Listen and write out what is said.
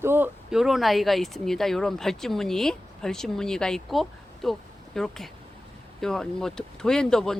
또 요런 아이가 있습니다. 요런 벌집무늬가 있고 또 요렇게 요 뭐 도엔도본.